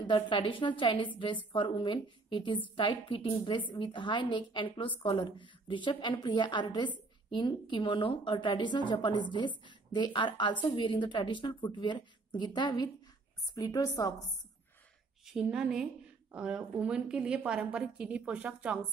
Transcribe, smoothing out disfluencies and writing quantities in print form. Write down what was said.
The traditional Chinese dress for women. It is tight fitting dress with high neck and close collar. Rishabh and Priya are dressed in kimono, a traditional Japanese dress. They are also wearing the traditional footwear, Geeta with split socks. Sheena ने women के लिए पारंपरिक चीनी पोशाक.